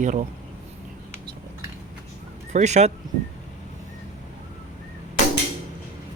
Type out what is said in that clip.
So, first shot.